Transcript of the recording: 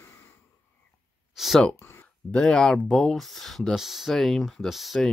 So they are both the same.